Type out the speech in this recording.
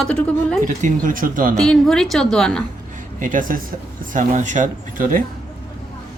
কতটুকু বললেন? এটা 3 ভরি 14 আনা। 3 ভরি 14 আনা। এটা আছে সালমান শাহর ভিতরে।